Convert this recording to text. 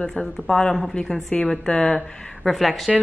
It says at the bottom, hopefully you can see with the reflection.